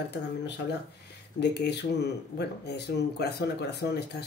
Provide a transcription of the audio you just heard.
Carta también nos habla de que es un, bueno, es un corazón a corazón, estás.